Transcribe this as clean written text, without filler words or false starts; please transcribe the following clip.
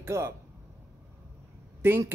Up. Think.